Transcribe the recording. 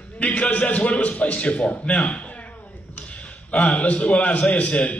Because that's what it was placed here for. Now, all right, let's look what Isaiah said.